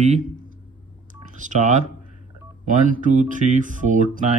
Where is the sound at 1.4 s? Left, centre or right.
Right.